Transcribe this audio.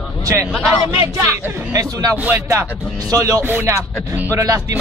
Che, sí, es una vuelta, solo una, pero lástima.